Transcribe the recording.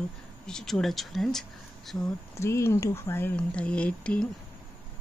చూడొచ్చు friends. So 3 into 5 ఎంత? 18.